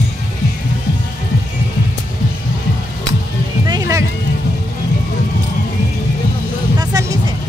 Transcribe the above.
नहीं लगा। तसल्ली से।